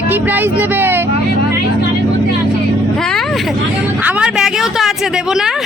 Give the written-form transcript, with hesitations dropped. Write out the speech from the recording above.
কি প্রাইস নেবে? হ্যাঁ, আমার ব্যাগেও তো আছে, দেবো না?